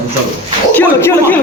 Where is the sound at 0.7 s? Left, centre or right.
Centre.